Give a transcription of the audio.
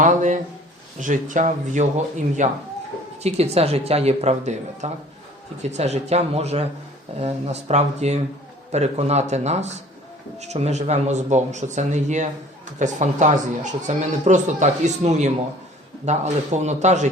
Мали життя в Його ім'я. Тільки це життя є правдиве, так? Тільки це життя може насправді переконати нас, що ми живемо з Богом, що це не є якась фантазія, що це ми не просто так існуємо, да? Але повнота життя.